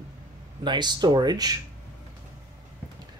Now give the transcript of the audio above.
Nice storage.